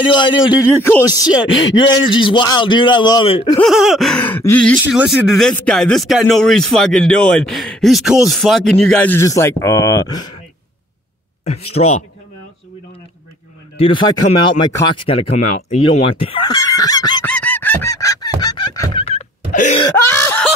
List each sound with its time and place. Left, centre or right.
0.1 s a man's voice: centre
3.6 s speech: centre
11.7 s speech: left
13.7 s speech: centre
17.3 s fowl: centre; by 19.8 s left
19.8 s laughter: centre